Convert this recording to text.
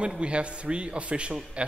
We have three official.